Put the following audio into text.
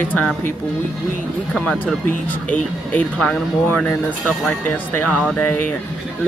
Time people, we come out to the beach 8 o'clock in the morning and stuff like that, stay all day and